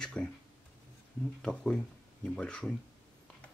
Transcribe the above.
Вот такой небольшой.